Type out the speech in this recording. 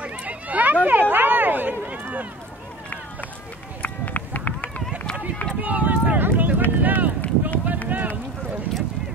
That's it. Keep the ball in there. Don't let it out. Don't let it out.